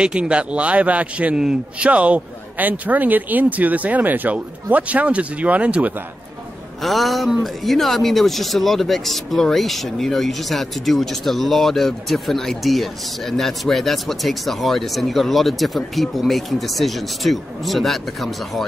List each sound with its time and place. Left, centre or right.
0.0 s a man's voice: centre
6.8 s speech: centre